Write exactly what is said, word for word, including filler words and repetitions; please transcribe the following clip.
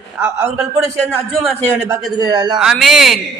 அவ- அவர்கள் கூட சேர்ந்து ஹஜ் உம்ரா செய்ய வேண்டிய பாக்கியத்துக்கு யா அல்லாஹ். ஆமீன்.